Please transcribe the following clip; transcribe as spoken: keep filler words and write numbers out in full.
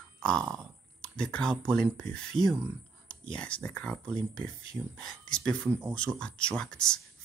Uh, the crowd pulling perfume. Yes, the crowd pulling perfume. This perfume also attracts.